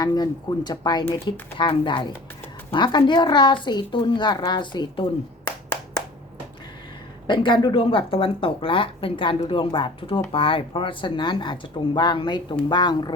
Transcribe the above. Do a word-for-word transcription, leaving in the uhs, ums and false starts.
เงินคุณจะไปในทิศทางใด มากันที่ราศีตุลค่ะราศีตุล เป็นการดูดวงแบบตะวันตกและเป็นการดูดวงแบบทั่วๆไป เพราะฉะนั้นอาจจะตรงบ้างไม่ตรงบ้าง